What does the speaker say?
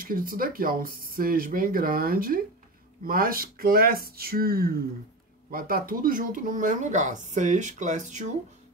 Escrito isso daqui, ó, um 6 bem grande, mais Class 2. Vai estar tudo junto no mesmo lugar. 6 Class 2.